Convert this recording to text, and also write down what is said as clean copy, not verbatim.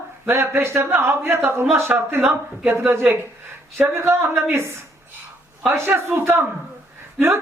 Veya peşlerine havliye takılma şartıyla getirilecek. Şefika annemiz Ayşe Sultan diyor.